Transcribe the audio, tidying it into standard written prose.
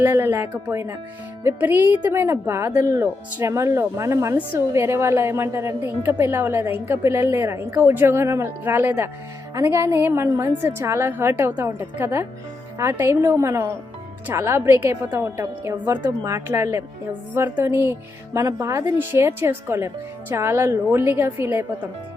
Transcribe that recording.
పిల్లలు లేకపోయినా విపరీతమైన బాధల్లో, శ్రమల్లో మన మనసు వేరే వాళ్ళు ఏమంటారంటే, ఇంకా పెళ్ళి అవ్వలేదా, ఇంకా పిల్లలు లేరా, ఇంకా ఉద్యోగం రాలేదా అనగానే మన మనసు చాలా హర్ట్ అవుతూ ఉంటుంది కదా. ఆ టైంలో మనం చాలా బ్రేక్ అయిపోతూ ఉంటాం. ఎవరితో మాట్లాడలేం, ఎవరితోని మన బాధని షేర్ చేసుకోలేం, చాలా లోన్లీగా ఫీల్ అయిపోతాం.